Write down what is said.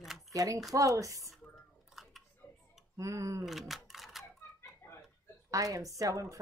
Getting close. I am so impressed.